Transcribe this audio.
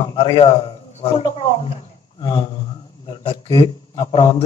நிறையா வரும். இந்த டக்கு, அப்புறம் வந்து.